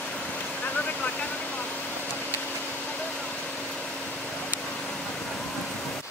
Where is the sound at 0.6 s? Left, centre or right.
Left.